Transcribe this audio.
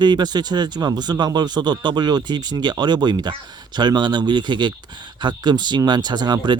이발소에 찾았지만 무슨 방법을 써도 W 뒤집히는 게 어려 보입니다. 절망하는 윌크에게 가끔씩만 자상한 브래드.